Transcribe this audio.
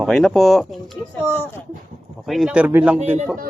Okay na po. Thank you po. Okay, interview lang din po.